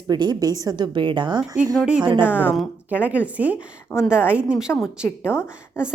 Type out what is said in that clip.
ಬಿಡಿ, ಬೇಯಿಸೋದು ಬೇಡ. ಈಗ ನೋಡಿ, ಇದನ್ನು ಕೆಳಗಿಳಿಸಿ ಒಂದು 5 ನಿಮಿಷ ಮುಚ್ಚಿಟ್ಟು.